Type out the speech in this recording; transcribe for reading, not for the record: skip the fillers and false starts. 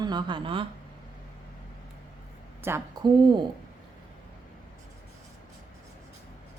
เนาะค่ะเนาะ จับคู่